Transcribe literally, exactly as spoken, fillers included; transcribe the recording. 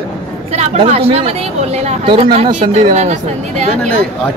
Sir, आपण दादा, तुम्ही भाषणामध्येही बोललेला आहात आता की तरुणांना संधी देणार असं. तरुणांना संधी द्या. नाही नाही नाही.